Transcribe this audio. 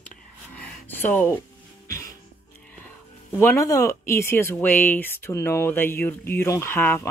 So one of the easiest ways to know that you don't have